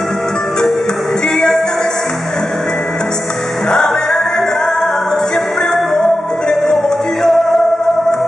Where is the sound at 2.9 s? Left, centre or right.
Left.